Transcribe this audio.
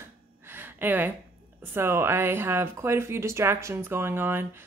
Anyway, so I have quite a few distractions going on.